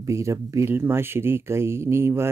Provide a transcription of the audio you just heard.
برب المشرقین۔